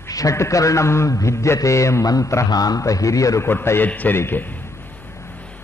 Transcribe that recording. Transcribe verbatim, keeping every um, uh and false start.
ಷಟ್ಕರ್ಣಂ ಭಿದ್ಯತೆ ಮಂತ್ರ ಅಂತ ಹಿರಿಯರು ಕೊಟ್ಟ ಎಚ್ಚರಿಕೆ.